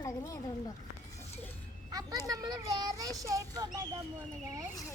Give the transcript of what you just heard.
നീ അതുണ്ടോ? അപ്പൊ നമ്മൾ വേറെ ഷേപ്പ് ഉണ്ടാക്കാൻ പോകുന്ന ഗൈസ്.